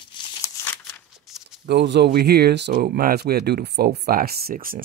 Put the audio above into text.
Goes over here, so might as well do the 4, 5, 6, and